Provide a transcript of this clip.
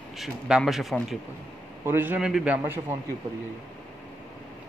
बैम्बा chiffon के ऊपर, original में भी बैम्बा शिफॉन के ऊपर ही है ये।